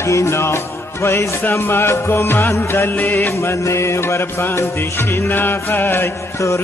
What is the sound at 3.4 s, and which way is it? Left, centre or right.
Music, left.